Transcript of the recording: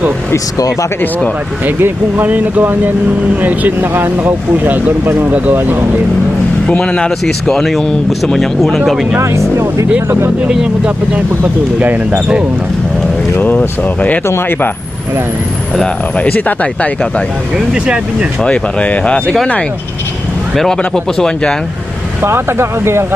Isko. Bakit Isko? Eh, kung ano yung nagawa niya nung election, nakaupo siya, ganun pa naman gagawa niya kung ngayon. Kung mananalo si Isko, ano yung gusto mo niyang unang gawin niya? Nais nyo? Hindi, pagpatuloy niya kung dapat niya ipagpatuloy. Gaya ng dati. Oo. No? Ayos, okay. Etong mga iba. Wala na. Wala, okay. Eh si tatay, tay, ikaw tay. Ganun din sabi niya. Hoy, parehas. Ikaw, Nay. Meron ka ba napupusuan dyan? Baka taga Cagayan ka.